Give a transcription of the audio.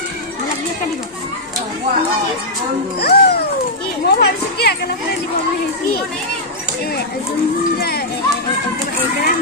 বেলেগ বেলেগকে দিব। মই ভাবিছো কি একেলগে দিব বুলি ভাবিছো। যোন যোন যে।